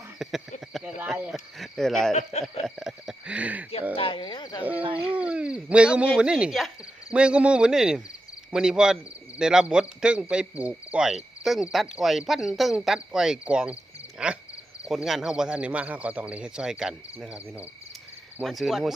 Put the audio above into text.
ได้หลาย ได้หลาย เกือบตายเลยนะ โอ้ย เมื่อยกว่าหมู่บ่นี่นี่ เมื่อยกว่าหมู่บ่นี่นี่ มื้อนี้พ่อได้รับบทเทิงไปปลูกอ้อย เทิงตัดอ้อยพันธุ์ เทิงตัดอ้อยกอง อะ คนงานเฮาบ่ทันได้มา เฮาก็ต้องได้เฮ็ดซอยกันนะครับพี่น้อง ม่วนซื่นโฮ